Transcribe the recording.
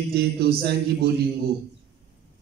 Ete tozangi bolingo.